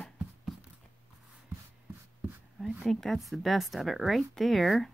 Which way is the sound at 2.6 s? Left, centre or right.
Centre.